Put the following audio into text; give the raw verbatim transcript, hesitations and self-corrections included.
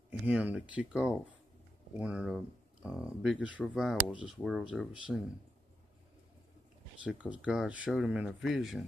Him to kick off one of the uh, biggest revivals this world's ever seen. See, 'cause God showed him in a vision.